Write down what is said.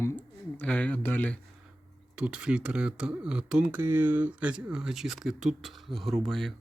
Далі тут фільтр тонкої очистки, тут грубої.